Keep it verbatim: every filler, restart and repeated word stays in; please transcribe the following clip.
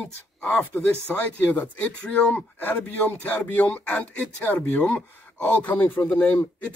After this site here, that's yttrium, erbium, terbium, and ytterbium, all coming from the name.